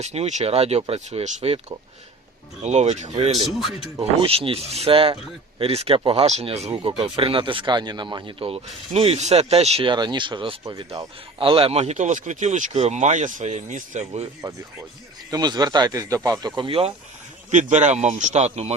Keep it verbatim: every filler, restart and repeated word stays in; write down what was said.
Класнюче, радіо працює швидко, ловить хвилі, гучність, все, різке погашення звуку коли при натисканні на магнітолу. Ну і все те, що я раніше розповідав. Але магнітола з крутілочкою має своє місце в обіході. Тому звертайтесь до павто крапка ком крапка юа, підберемо вам штатну.